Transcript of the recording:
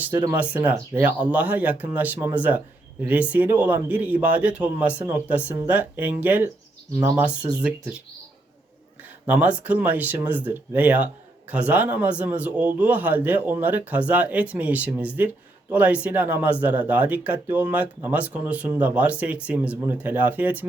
Yakınlaştırmasına veya Allah'a yakınlaşmamıza vesile olan bir ibadet olması noktasında engel namazsızlıktır. Namaz kılmayışımızdır veya kaza namazımız olduğu halde onları kaza etmeyişimizdir. Dolayısıyla namazlara daha dikkatli olmak, namaz konusunda varsa eksiğimiz bunu telafi etmek.